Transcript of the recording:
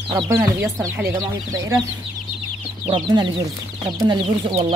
ربنا اللي بيسر الحال يا جماعة، وهي بتبقى قرف، وربنا اللي بيرزق، ربنا اللي بيرزق والله.